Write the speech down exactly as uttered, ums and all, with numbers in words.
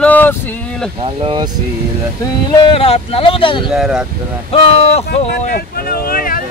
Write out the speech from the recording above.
සීල නලෝ සීල සීල රත්න ලබ සීල රත්න හෝ හෝ.